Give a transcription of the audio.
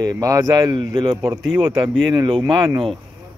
Más allá de lo deportivo, también en lo humano.